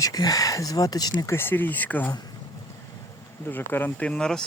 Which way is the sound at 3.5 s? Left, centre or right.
Left.